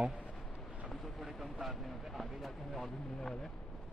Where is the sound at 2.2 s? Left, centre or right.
Centre.